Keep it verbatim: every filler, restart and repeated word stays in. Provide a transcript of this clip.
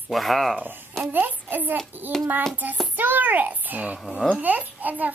Wow. And this is an Edmontosaurus. Uh-huh. And this is a